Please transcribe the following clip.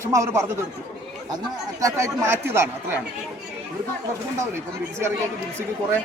അവർ പറഞ്ഞു തീർത്തു. അതിനെ അറ്റാക്കായിട്ട് മാറ്റിയതാണ്, അത്രയാണ്. ഇവർക്ക് വിഷമമുണ്ടാവില്ല. ഇപ്പം ബിൻസി ഇറങ്ങിയിട്ട് ബിൻസിക്ക് കുറേ.